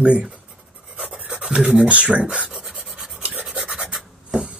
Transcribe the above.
Me a little more strength.